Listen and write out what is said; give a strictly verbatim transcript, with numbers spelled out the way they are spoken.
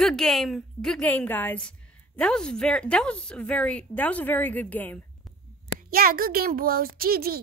Good game. Good game, guys. That was very, that was very, that was a very good game. Yeah, good game, bros. G G.